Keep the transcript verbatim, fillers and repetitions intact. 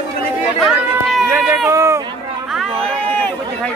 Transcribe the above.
ये देखो।